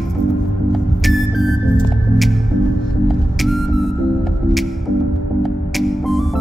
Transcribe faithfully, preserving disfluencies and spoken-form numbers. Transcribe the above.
(no speech)